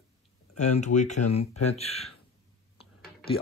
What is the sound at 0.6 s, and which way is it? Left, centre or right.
Speech, centre.